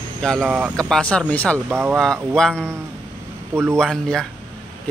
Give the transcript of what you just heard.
Kalau ke pasar misal bawa uang puluhan ya.